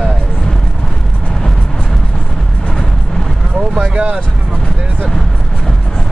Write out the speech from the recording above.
Oh my God, there's a.